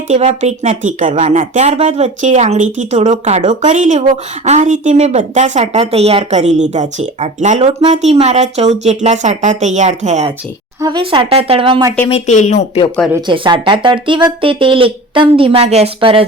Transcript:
તેવા પ્રીક નથી કરવાના. ત્યારબાદ વચ્ચે આંગળીથી થોડો કાડો કરી લેવો. આ રીતે મેં બધા સાટા તૈયાર કરી લીધા છે. આટલા લોટમાંથી મારા 14 જેટલા સાટા તૈયાર થયા છે. હવે સાટા તળવા માટે મેં તેલનો ઉપયોગ કર્યો છે. સાટા તળતી વખતે તેલ એકદમ ધીમા ગેસ પર જ.